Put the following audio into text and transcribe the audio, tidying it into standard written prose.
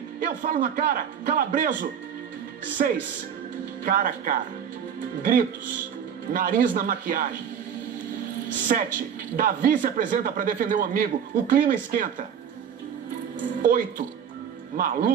Eu falo na cara, Calabreso. 6. Cara a cara. Gritos. Nariz na maquiagem. 7. Davi se apresenta para defender um amigo. O clima esquenta. 8. Malu.